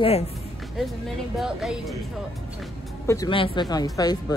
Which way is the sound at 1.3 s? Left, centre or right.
Centre.